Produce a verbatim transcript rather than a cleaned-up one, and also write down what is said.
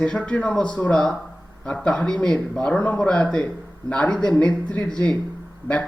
ছেষট্টি নম্বর সূরা আর তাহরিমের বারো নম্বর আয়াতে নারীদের নেত্রীর যে ব্যাখ্যা।